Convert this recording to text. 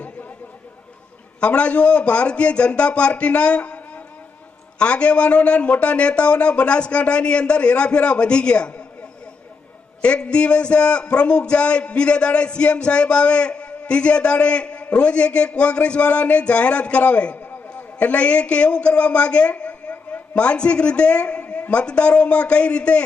હમણાં જુઓ, ભારતીય જનતા પાર્ટીના આગેવાનોના, મોટા નેતાઓના બનાસકાંઠાની અંદર હેરાફેરા વધી ગયા. એક દિવસ પ્રમુખ જાય, બીજે દાડે સીએમ સાહેબ આવે, ત્રીજે દાડે રોજ એક એક કોંગ્રેસ વાળાને જાહેરાત કરાવે. એટલે એ કે એવું કરવા માગે, માનસિક રીતે મતદારોમાં કઈ રીતે.